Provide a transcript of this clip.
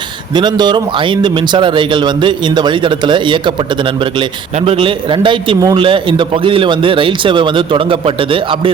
தினந்தோறும் 5 மின்சார ரயில்கள் வந்து இந்த வழித்தடத்தில் இயக்கப்பட்டது நண்பர்களே. 2003 இந்த பகுதியில் வந்து ரயில் சேவை வந்து தொடங்கப்பட்டது. அப்படி